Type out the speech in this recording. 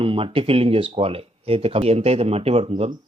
మట్టి ఫిల్లింగ్ చేసుకోవాలి. ఎంతైతే మట్టి పడుతుందో.